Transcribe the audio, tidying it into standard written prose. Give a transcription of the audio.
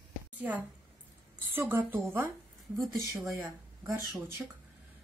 Друзья, все готово. Вытащила я горшочек.